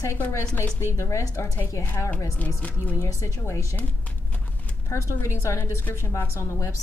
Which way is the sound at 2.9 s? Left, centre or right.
Left.